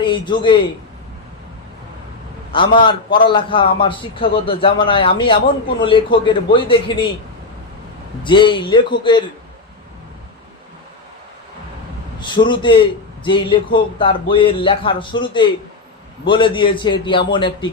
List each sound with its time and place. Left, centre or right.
0.0 s a man's voice: centre
2.5 s a man's voice: centre
8.2 s a man's voice: centre
12.2 s a man's voice: centre